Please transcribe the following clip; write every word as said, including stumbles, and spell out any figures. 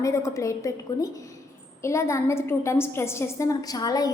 మీద ఒక ప్లేట్ పెట్టుకుని ఇలా దాని మీద two times press చేస్తే మనకు చాలా.